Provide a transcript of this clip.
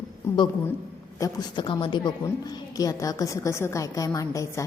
बघून, त्या पुस्तकामध्ये बघून की आता कसं कसं काय काय मांडायचं.